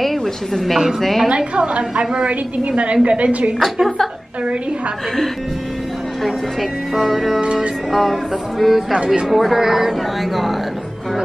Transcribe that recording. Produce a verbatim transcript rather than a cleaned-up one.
Which is amazing. I like how I'm, I'm already thinking that I'm gonna drink. It's already happening. Time to take photos of the food that we ordered. Oh my god.